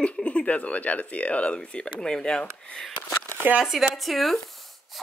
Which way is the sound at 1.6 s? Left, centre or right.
Centre.